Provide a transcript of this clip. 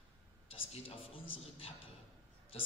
Das geht auf unsere Kappe. Das